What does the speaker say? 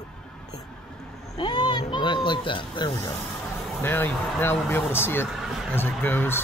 Right like that. There we go. Now we'll be able to see it as it goes.